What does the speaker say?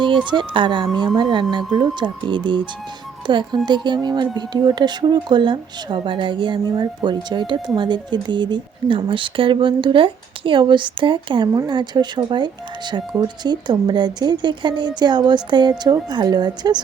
গেছে আর আমি আমার রান্নাগুলো চাপিয়ে দিয়েছি। তো এখন থেকে আমি আমার ভিডিওটা শুরু করলাম। সবার আগে আমি আমার পরিচয়টা তোমাদেরকে দিয়ে দিই। নমস্কার বন্ধুরা, কি অবস্থা, কেমন আছো সবাই? আশা করছি তোমরা যে যেখানে যে অবস্থায় আছো ভালো আছো।